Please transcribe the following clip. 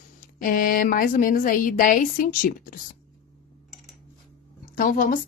É mais ou menos aí 10 centímetros. Então, vamos